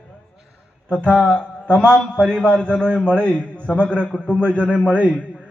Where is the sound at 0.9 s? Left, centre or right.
Centre.